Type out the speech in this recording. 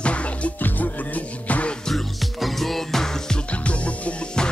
Hung out with the criminals and drug dealers. I love niggas 'cause we coming from the same.